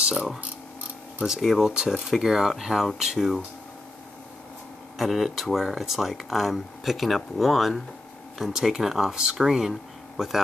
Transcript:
Was able to figure out how to edit it to where it's like I'm picking up one and taking it off screen without.